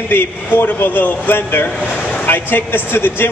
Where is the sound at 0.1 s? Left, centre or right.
Left.